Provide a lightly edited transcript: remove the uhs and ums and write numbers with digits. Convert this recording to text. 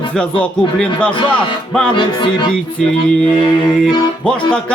Зв'язок у бліндажах мали всі бійці, бо ж така.